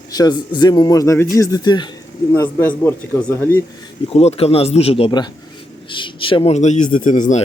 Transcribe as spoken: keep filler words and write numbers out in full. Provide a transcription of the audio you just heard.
Ще зиму можна від'їздити, і в нас без бортика взагалі. І колодка в нас дуже добра. Ще можна їздити, не знаю.